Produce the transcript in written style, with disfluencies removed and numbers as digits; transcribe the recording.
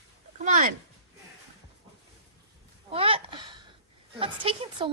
Come on. What? What's taking so